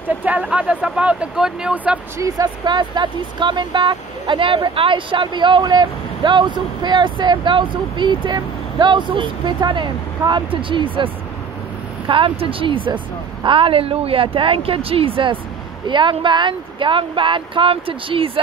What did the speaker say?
To tell others about the good news of Jesus Christ, that he's coming back, and every eye shall behold him. Those who pierce him, those who beat him, those who spit on him. Come to Jesus. Come to Jesus. Hallelujah. Thank you, Jesus. Young man, young man, come to Jesus.